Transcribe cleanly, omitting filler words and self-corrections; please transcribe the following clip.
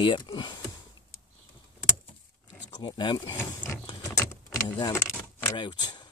Yep. It's come up now. Now them are out.